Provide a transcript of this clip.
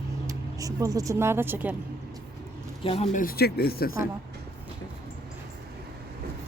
Şu bıldırcınları da çekelim. Gel beni çek de istersen. Tamam.